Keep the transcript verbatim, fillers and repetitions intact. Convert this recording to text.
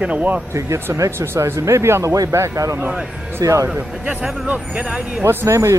A walk to get some exercise, and maybe on the way back, I don't know. All right. No problem. See how I feel. Just have a look, get idea. What's the name of your